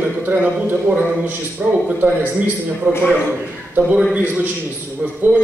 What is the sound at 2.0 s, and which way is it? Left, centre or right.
A man's voice, right.